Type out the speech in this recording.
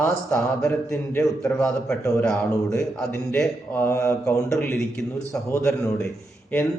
ആ സ്ഥാപനത്തിന്റെ ഉത്തരവാദപ്പെട്ട ഒരാളോട്, അതിന്റെ കൗണ്ടറിലിരിക്കുന്ന ഒരു സഹോദരനോട്.